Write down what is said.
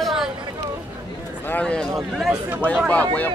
Marion, where you back? Where you